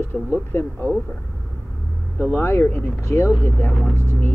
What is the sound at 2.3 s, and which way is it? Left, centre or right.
Speech, left.